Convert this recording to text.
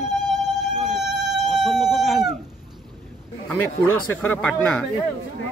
ଆମେ କୁଳଶେଖର ପାଟନା।